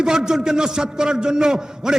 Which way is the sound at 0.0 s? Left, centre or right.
Right.